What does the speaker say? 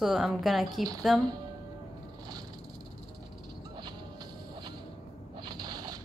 So I'm gonna keep them.